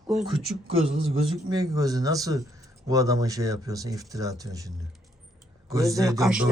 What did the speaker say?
Göz, Küçük göz kız gözükmüyor ki gözü. Nasıl bu adama şey yapıyorsun, iftira atıyorsun şimdi? Gözleri diyorum.